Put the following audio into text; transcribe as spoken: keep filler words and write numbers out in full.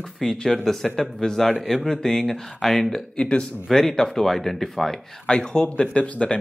Feature, the setup wizard, everything, and it is very tough to identify. I hope the tips that I'm